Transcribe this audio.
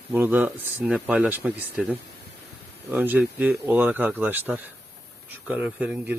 Bunu da sizinle paylaşmak istedim. Öncelikli olarak arkadaşlar, şu kaloriferin giriş